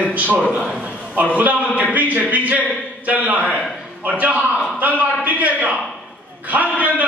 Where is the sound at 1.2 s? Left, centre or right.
Right.